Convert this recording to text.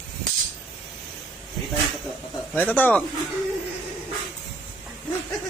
Kita yung tato, tato. Ay, totoo.